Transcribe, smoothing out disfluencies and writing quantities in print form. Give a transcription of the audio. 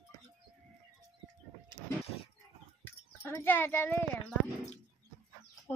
ଆମେ ତ ହେଟା ନାଇଁ ଜାନବା।